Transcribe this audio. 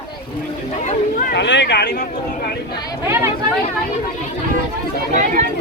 ચાલો, એ ગાડીમાં.